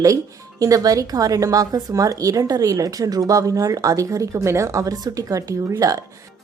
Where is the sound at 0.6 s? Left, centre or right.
Right.